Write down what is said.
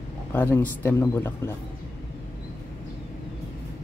Parang stem ng bulaklak.